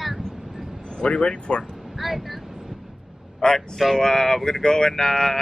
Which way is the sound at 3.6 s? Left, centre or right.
Centre.